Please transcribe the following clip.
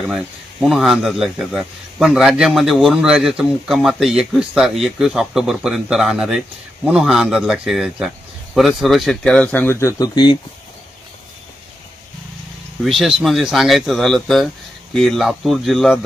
लागणार आहे, म्हणून हा अंदाज लक्षात घ्यायचा. पण राज्यामध्ये वरुण राजाचा मुक्काम मात्र 21 ऑक्टोबरपर्यंत राहणार आहे, म्हणून हा अंदाज लक्षात घ्यायचा. परत सर्व शेतकऱ्याला सांगू इच्छितो की विशेष म्हणजे सांगायचं झालं तर की लातूर जिल्हा.